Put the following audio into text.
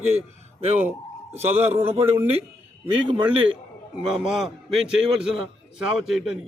మేము సదా రుణపడి ఉండి మీకు మళ్ళీ మేము చేయవలసిన సేవ చేయటానికి.